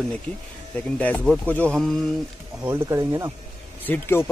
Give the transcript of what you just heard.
की, लेकिन डैशबोर्ड को जो हम होल्ड करेंगे ना सीट के ऊपर।